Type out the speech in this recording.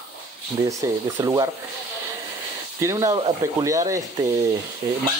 De ese lugar. Tiene una peculiar manera.